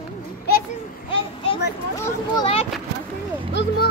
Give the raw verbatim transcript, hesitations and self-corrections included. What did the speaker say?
Esses, esses os moleques, os moleques.